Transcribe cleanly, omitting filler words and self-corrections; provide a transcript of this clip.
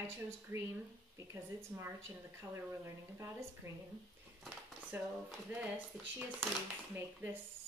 I chose green because it's March and the color we're learning about is green. So for this, the chia seeds make this.